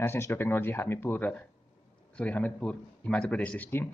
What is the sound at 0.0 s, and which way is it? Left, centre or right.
Speech, left.